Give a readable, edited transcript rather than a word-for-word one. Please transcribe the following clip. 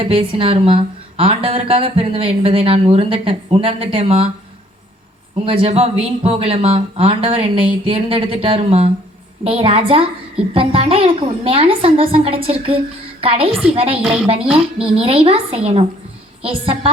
பேசினாருமா. ஆண்டவருக்காக பிறந்தவன் என்பதை நான் உணர்ந்துட்டேம்மா. உங்க ஜெபம் வீண் போகலம்மா. ஆண்டவர் என்னை தேர்ந்தெடுத்துட்டாருமா. டேய் ராஜா, இப்பந்தாண்டா எனக்கு உண்மையான சந்தோஷம் கிடைச்சிருக்கு. கடைசி வரை இறைபணியை நீ நிறைவா செய்யணும். ஏசப்பா.